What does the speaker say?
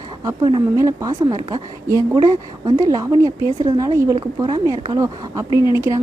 அப்போ நம்ம மேலே பாசமாக இருக்கா, என் கூட வந்து லாவண்யா பேசுறதுனால இவளுக்கு பொறாமையாக இருக்காளோ அப்படின்னு நினைக்கிறாங்க.